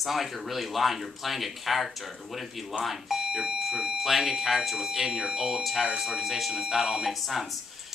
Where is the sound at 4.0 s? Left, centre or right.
Centre.